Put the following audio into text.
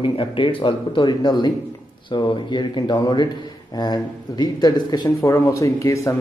Updates. I'll put the original link, so here you can download it and read the discussion forum also in case some